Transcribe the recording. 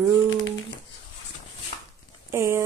And.